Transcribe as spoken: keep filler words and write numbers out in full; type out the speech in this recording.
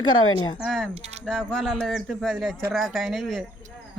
ఖరాబ్ అయినాయా? దవాఖానాలో పెడితే పది లక్షలు రాకైనాయి.